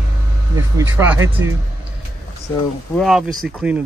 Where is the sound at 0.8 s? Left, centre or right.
Centre.